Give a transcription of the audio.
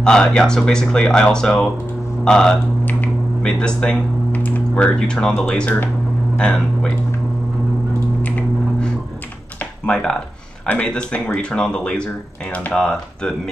Yeah, so basically I also made this thing where you turn on the laser and, wait, my bad. I made this thing where you turn on the laser and the